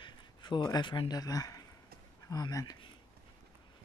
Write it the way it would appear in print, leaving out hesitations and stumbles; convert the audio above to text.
For ever and ever. Amen.